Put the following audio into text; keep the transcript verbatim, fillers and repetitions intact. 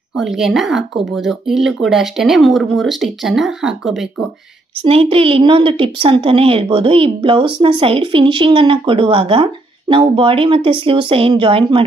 ಹೊಲಿಗೆನ ಹಾಕ್ಕೋಬೋದು. ಇಲ್ಲೂ ಕೂಡ ಅಷ್ಟೇ ಮೂರು ಮೂರು ಸ್ಟಿಚ್ಚನ್ನು ಹಾಕ್ಕೋಬೇಕು. ಸ್ನೇಹಿತರೆ, ಇಲ್ಲಿ ಇನ್ನೊಂದು ಟಿಪ್ಸ್ ಅಂತಲೇ ಹೇಳ್ಬೋದು. ಈ ಬ್ಲೌಸ್ನ ಸೈಡ್ ಫಿನಿಶಿಂಗನ್ನು ಕೊಡುವಾಗ ನಾವು ಬಾಡಿ ಮತ್ತು ಸ್ಲೀವ್ಸ್ ಏನು ಜಾಯಿಂಟ್ ಮಾಡಿ.